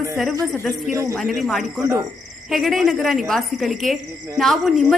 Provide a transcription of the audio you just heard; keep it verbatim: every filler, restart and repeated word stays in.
ಸರ್ವ ಸದಸ್ಯರು ಮನವಿ ಮಾಡಿಕೊಂಡು ಹೆಗಡೆ ನಗರ ನಿವಾಸಿಗಳಿಗೆ ನಾವು ನಿಮ್ಮ.